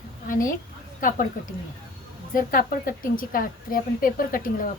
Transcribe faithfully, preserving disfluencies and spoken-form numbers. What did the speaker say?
आणि एक कापड कटिंगला. जर कापड कटिंगची कात्री आपण पेपर कटिंगला वापरतो.